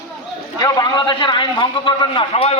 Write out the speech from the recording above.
কেউ বাংলাদেশের আইন ভঙ্গ করবেন না, সবাই।